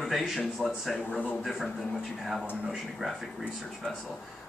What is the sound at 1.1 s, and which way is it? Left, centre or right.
Speech, left.